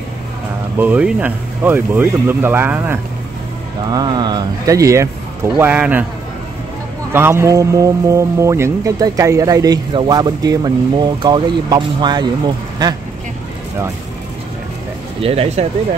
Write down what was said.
Bưởi nè, ôi bưởi tùm lum tà la nè. Đó, cái gì em? Khổ qua nè. Còn không mua những cái trái cây ở đây đi, rồi qua bên kia mình mua coi cái bông hoa gì mua ha. Rồi. Vậy đẩy xe tiếp em.